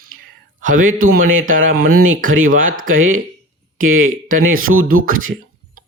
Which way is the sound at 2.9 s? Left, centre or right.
Right.